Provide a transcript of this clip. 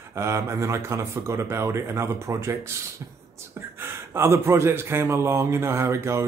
And then I kind of forgot about it, and other projects came along, you know how it goes.